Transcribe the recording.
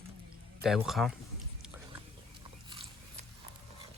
Teibo kha.